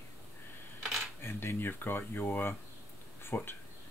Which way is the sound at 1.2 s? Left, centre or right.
Left.